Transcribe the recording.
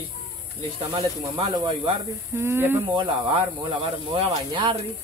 Nixtamal de tu mamá, le voy a ayudar, dijo. Y después me voy a lavar, me voy a lavar, me voy a bañar, dijo.